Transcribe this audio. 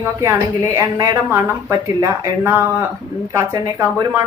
ഒക്കെ ആണെങ്കിൽ എണ്ണയുടെ മണം പറ്റില്ല. എണ്ണ കാച്ചെണ്ണയൊക്കെ ആകുമ്പോൾ ഒരു മണം.